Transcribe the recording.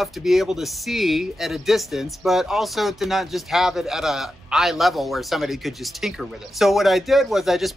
To be able to see at a distance, but also to not just have it at a eye level where somebody could just tinker with it. So what I did was I just